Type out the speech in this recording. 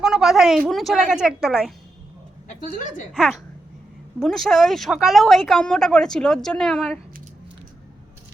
কোনো কথা নেই, বুনু চলে গেছে একতলায়। হ্যাঁ, বুনু ওই সকালেও এই কাম্যটা করেছিল, ওর জন্যই আমার।